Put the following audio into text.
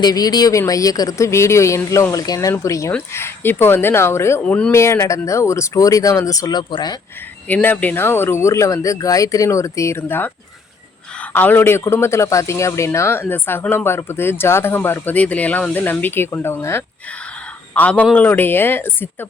இந்த வீடியோவின் மைய கருத்து வீடியோ எண்டில் உங்களுக்கு என்னென்னு புரியும். இப்போ வந்து நான் ஒரு உண்மையாக நடந்த ஒரு ஸ்டோரி தான் வந்து சொல்ல போகிறேன். என்ன அப்படின்னா, ஒரு ஊரில் வந்து காயத்ரின்னு ஒருத்தி இருந்தால். அவளுடைய குடும்பத்தில் பார்த்தீங்க அப்படின்னா இந்த சகுனம் பார்ப்பது, ஜாதகம் பார்ப்பது இதில் எல்லாம் வந்து நம்பிக்கை கொண்டவங்க. அவங்களுடைய சித்தப்பா.